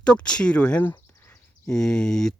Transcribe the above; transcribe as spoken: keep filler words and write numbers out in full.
떡치로 한 이.